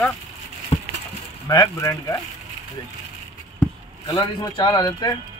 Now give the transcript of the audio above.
महक brand का है। Colour इसमें 4 आ जाते हैं।